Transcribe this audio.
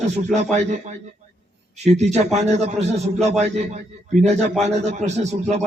सुटला पाहिजे, शेतीच्या पाण्याचा प्रश्न सुटला पाहिजे, पिण्याच्या पाण्याचा प्रश्न सुटला पाहिजे.